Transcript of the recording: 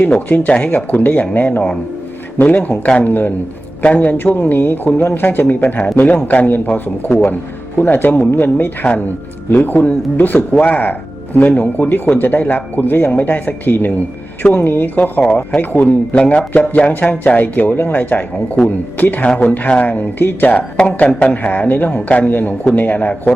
ชื่นอกชื่นใจให้กับคุณได้อย่างแน่นอน ในเรื่องของการเงิน การเงินช่วงนี้คุณค่อนข้างจะมีปัญหาในเรื่องของการเงินพอสมควร คุณอาจจะหมุนเงินไม่ทัน หรือคุณรู้สึกว่าเงินของคุณที่ควรจะได้รับ คุณก็ยังไม่ได้สักทีหนึ่ง ช่วงนี้ก็ขอให้คุณระงับยับยั้งชั่งใจเกี่ยวเรื่องรายจ่ายของคุณ คิดหาหนทางที่จะป้องกันปัญหาในเรื่องของการเงินของคุณในอนาคต